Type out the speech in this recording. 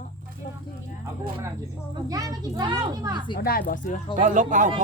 เอาพวกมานั่งกินนี่ ย่ามากินข้าวนี่บ่ เอาได้บ่เสือ ก็ลบเอา